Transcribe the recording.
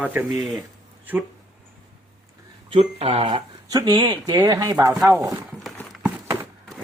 ก็จะมีชุดนี้เจ๊ให้บ่าวเท่า